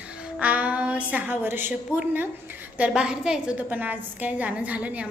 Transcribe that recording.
6 वर्ष पूर्ण. तर बाहेर जायचं होतं, पण आज काय जाणं झालं नाही.